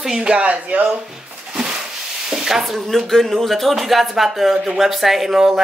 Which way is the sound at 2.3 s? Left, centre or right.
Centre.